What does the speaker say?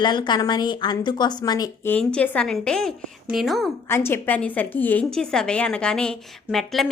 పిల్లలు కనమని అందుకోసమని ఏం చేశానంటే నేను అని చెప్పానేసరికి ఏం చేసావే అనగానే మెట్ల.